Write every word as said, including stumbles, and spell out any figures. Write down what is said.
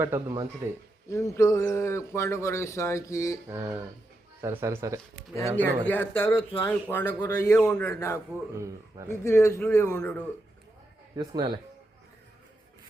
పెట్టొద్దు, మంచిది. ఇంట్లో కొండకొర స్వామికి. ఆ, సరే సరే సరే. అన్ని ఎట్లా చేస్తారో స్వామి కొండకూర ఏ ఉండడు నాకు. ఉమ్, విఘ్నేశ్వరుడే ఉండడు. తీసుకున్నాలే.